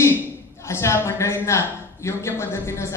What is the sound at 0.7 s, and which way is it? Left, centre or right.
A woman's voice, left.